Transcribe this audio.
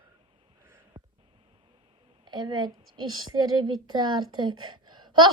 Evet, işleri bitti artık.